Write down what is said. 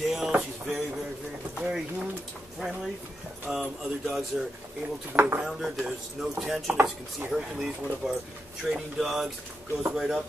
She's very, very, very, very human friendly. Other dogs are able to go around her. There's no tension. As you can see, Hercules, one of our training dogs, goes right up.